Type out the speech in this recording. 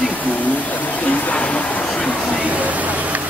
幸福、平安、顺心。